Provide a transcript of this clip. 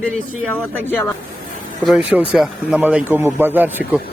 Я вот так взяла. Пройшовся на маленькому базарчику.